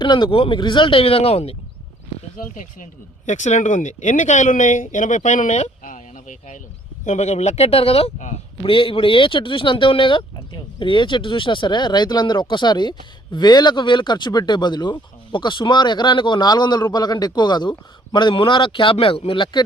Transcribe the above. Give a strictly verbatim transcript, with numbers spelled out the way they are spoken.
కొట్టినందుకు మీకు రిజల్ట్ ఏ విధంగా ఉంది? రిజల్ట్ ఎక్సలెంట్గా ఉంది. ఎక్సలెంట్గా ఉంది. ఎన్ని కాయలు ఉన్నాయి? ఎనభై పైన ఉన్నాయా? ఆ, ఎనభై కాయలు ఉంది. ఎనభై కాయలు లెక్కెట్టారు కదా. ఆ, ఇప్పుడు ఏ ఇప్పుడు ఏ చెట్టు చూసినా అంతే ఉన్నాయిగా? అంతే ఉంది. మీరు ఏ చెట్టు చూసినా సరే రైతులందరూ ఒక్కసారి వేలకు వేలు ఖర్చు పెట్టే బదులు ఒక సుమారు ఎకరానికి ఒక నాలుగు వందల రూపాయల కంటే ఎక్కువ కాదు. మనది మునారా క్యాబ్ మ్యాగ్ మీరు లెక్క.